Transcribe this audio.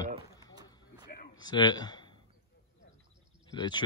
That's it.